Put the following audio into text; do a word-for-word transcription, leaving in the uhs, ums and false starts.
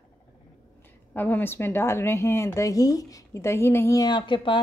अब हम इसमें डाल रहे हैं दही। दही नहीं है आपके पास।